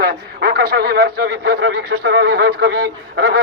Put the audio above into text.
Łukaszowi, Marcinowi, Piotrowi, Krzysztofowi, Wojtkowi, Robertowi.